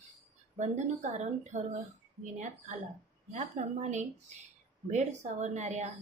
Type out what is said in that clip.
बंधनकारक ठरविण्यात आला. ह्याप्रमाणे भेडसावणाऱ्या.